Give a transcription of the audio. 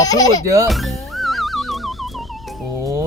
พูดเยอะ เยอะเวลากิน โอ้